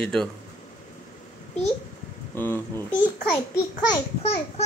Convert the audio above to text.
এইটো। Pick. Pick হয়, pick হয়, হয়।